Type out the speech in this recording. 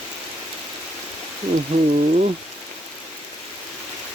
อือหือ